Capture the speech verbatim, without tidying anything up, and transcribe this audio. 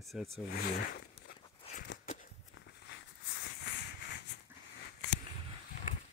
Sets over here.